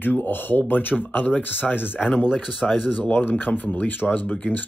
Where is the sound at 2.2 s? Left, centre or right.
Centre.